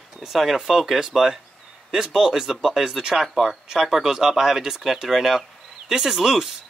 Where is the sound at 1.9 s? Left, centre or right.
Centre.